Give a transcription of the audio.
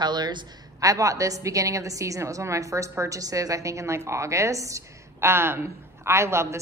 Colors. I bought this beginning of the season. It was one of my first purchases, I think in like August. I love this.